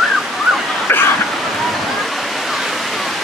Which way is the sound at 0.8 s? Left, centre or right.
Left.